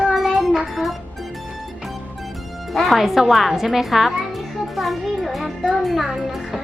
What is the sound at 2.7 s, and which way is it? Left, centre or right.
A child's voice, centre.